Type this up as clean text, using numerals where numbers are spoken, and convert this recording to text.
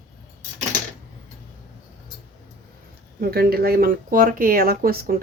ఇంకండి ఇలాగే మన కూరకి ఎలా కోసుకుంటాం.